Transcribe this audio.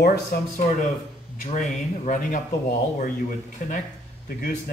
Or some sort of drain running up the wall where you would connect the gooseneck.